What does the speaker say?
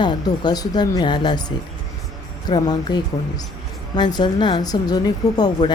धोकासुद्धा मिळाला असेल. क्रमांक 19. माणसांना समजवणे खूप अवघड.